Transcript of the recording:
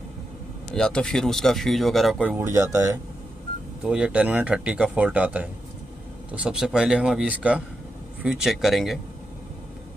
या तो फिर उसका फ्यूज वगैरह कोई उड़ जाता है, तो ये टर्मिनल 30 का फॉल्ट आता है। तो सबसे पहले हम अभी इसका फ्यूज चेक करेंगे।